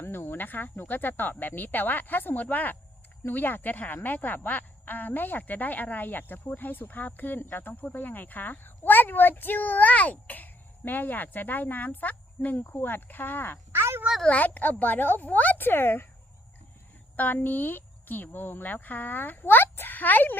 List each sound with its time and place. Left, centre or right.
0.0 s a woman's voice: left
12.5 s speech: left
14.3 s a woman's voice: left
17.2 s a woman's voice: left